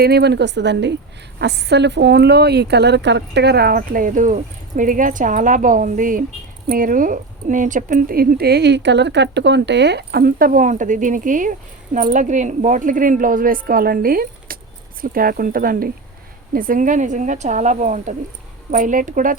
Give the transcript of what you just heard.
దేని పనికి వస్తుందండి. అస్సలు ఫోన్లో ఈ కలర్ కరెక్ట్గా రావట్లేదు, విడిగా చాలా బాగుంది. మీరు నేను చెప్పిన తింటే ఈ కలర్ కట్టుకుంటే అంత బాగుంటుంది. దీనికి నల్ల green, bottle green blouse వేసుకోవాలండి. అసలు కేక్ ఉంటుందండి, నిజంగా నిజంగా చాలా బాగుంటుంది. వైలెట్ కూడా.